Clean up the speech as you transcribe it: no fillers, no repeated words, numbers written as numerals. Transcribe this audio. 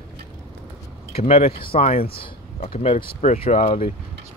Kemetic science, or Kemetic spirituality.